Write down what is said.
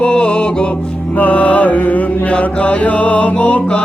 보고 마음 약하여 못.